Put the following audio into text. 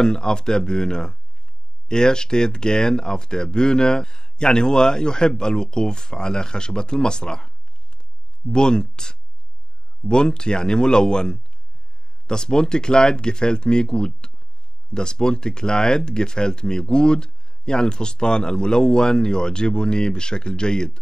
Auf der Bühne. Er steht gern auf der Bühne. يعني هو يحب الوقوف على خشبة المسرح. Bunt. Bunt يعني ملون. Das bunte Kleid gefällt mir gut. Das bunte Kleid gefällt mir gut. يعني الفستان الملون يعجبني بشكل جيد.